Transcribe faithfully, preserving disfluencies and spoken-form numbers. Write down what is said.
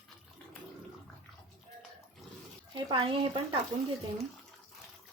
हे पाणी हे पण टाकून घेते मी.